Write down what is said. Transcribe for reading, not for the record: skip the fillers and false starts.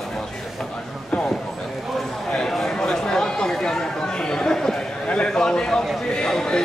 Antonikin on vielä tossa.